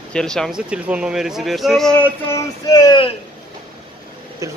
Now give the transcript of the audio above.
Kelishamiz, telefon nomeringizni bersangiz.